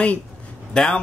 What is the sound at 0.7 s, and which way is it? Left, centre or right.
Speech, centre.